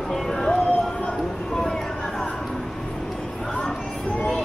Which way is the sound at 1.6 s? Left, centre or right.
Centre.